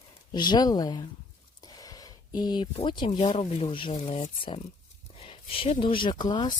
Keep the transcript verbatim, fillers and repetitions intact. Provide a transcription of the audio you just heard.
Желе. І потім я роблю желе це. Ще дуже класно.